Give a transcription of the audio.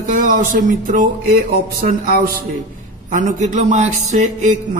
કયો આવશે મિત્રો? એ ઓપ્શન આવશે. આનો કેટલો માર્ક્સ છે? 1.